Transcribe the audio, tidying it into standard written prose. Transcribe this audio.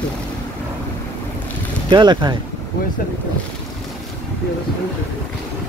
क्या लिखा है? वो ऐसा लिखा है।